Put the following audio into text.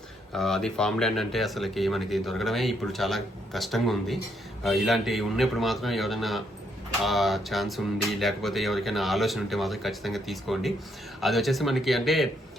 అది farm land అంటే అసలుకి మనకి దొరకడమే ఇప్పుడు చాలా కష్టంగా ఉంది. ఇలాంటి ఉన్నప్పుడు మాత్రం ఎవరైనా ఛాన్స్ ఉండి లేకపోతే ఎవరికైనా ఆలోచన ఉంటే మాత్రం ఖచ్చితంగా తీసుకోండి. అది వచ్చేసి మనకి అంటే.